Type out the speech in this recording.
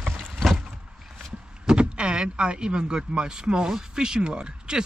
And I even got my small fishing rod, just